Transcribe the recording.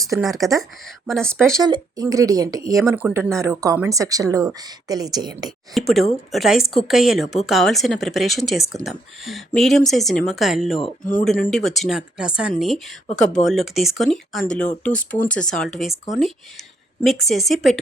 చూస్తున్నారు కదా, మన స్పెషల్ ఇంగ్రీడియంట్ ఏమనుకుంటున్నారో కామెంట్ సెక్షన్లో తెలియజేయండి. ఇప్పుడు రైస్ కుక్ అయ్యేలోపు కావాల్సిన ప్రిపరేషన్ చేసుకుందాం. మీడియం సైజు నిమ్మకాయల్లో 3 నుండి వచ్చిన రసాన్ని ఒక బౌల్లోకి తీసుకొని అందులో 2 స్పూన్స్ సాల్ట్ వేసుకొని మిక్స్ చేసి పెట్టు.